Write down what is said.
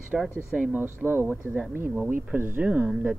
Start to say most low, what does that mean? Well, we presume that